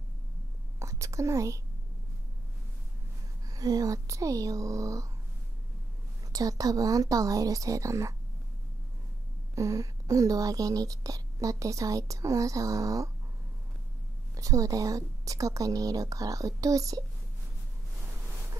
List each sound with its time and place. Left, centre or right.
0.7 s whispering: right
3.4 s speech: right
6.3 s speech: right
9.6 s speech: right
14.3 s speech: right